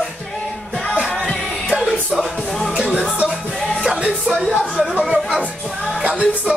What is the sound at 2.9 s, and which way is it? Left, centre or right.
Music, right.